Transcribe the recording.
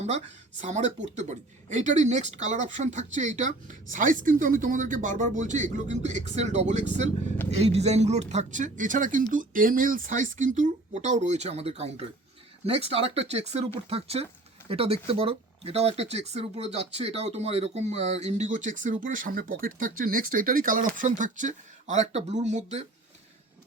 আমরা সামারে পরতে পারি। এইটারই next colour option থাকছে এইটা। সাইজ কিন্তু আমি তোমাদেরকে বারবার বলছি, এগুলো কিন্তু XL, double XL এই ডিজাইনগুলোর থাকছে। এছাড়া কিন্তু ML size কিন্তু ওটাও রয়েছে আমাদের কাউন্টারে। নেক্সট আর একটা চেক্সের উপর থাকছে, এটা দেখতে পারো। এটাও একটা চেক্সের উপরে যাচ্ছে। এটাও তোমার এরকম ইন্ডিগো চেক্সের উপরে, সামনে পকেট থাকছে। নেক্সট এটারই কালার অপশন থাকছে আর একটা ব্লুর মধ্যে।